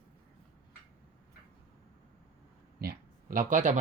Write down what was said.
เนี่ยเราก็จะมา